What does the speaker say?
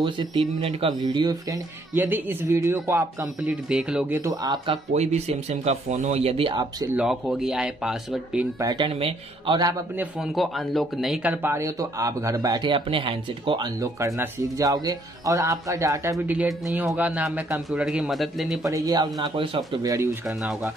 2 से 3 मिनट का video friend. यदि इस वीडियो को आप कंप्लीट देख लोगे तो आपका कोई भी सैमसंग का फ़ोन हो, यदि आपसे लॉक हो गया है password pin pattern में और आप अपने फ़ोन को अनलॉक नहीं कर पा रहे हो तो आप घर बैठे अपने हैंडसेट को अनलॉक करना सीख जाओगे और आपका डाटा भी डिलीट नहीं होगा, ना हमें कंप्यूटर की मदद लेनी पड़ेगी और ना कोई सॉफ्टवेयर यूज करना होगा।